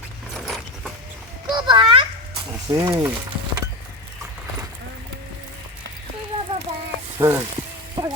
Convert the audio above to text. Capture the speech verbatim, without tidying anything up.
আছে। হ্যাঁ।